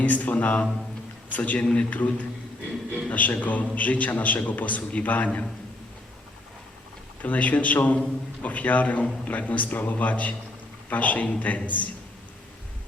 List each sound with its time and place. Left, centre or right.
0.0 s a man's voice: left
7.2 s a man's voice: left